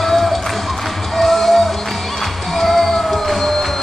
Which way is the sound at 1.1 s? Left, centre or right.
Centre.